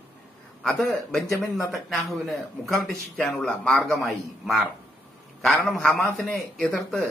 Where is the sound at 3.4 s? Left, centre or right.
Centre.